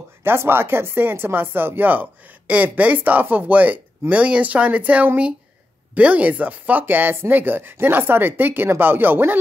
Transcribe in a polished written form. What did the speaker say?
That's why I kept saying to myself, yo, if based off of what Millions trying to tell me, Billions a fuck ass nigga. Then I started thinking about, yo, when the